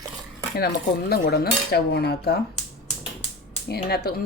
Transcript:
ഇനി നമുക്കൊന്നും കൂടെ ഒന്ന് സ്റ്റവ് ഓണാക്കാം. ഇതിനകത്ത്.